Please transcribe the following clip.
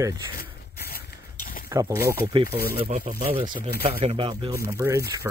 Bridge. A couple local people that live up above us have been talking about building a bridge for